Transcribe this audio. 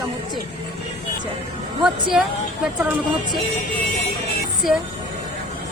হচ্ছে হচ্ছে, পেট চলার মতো হচ্ছে।